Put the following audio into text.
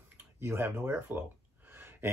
You have no airflow.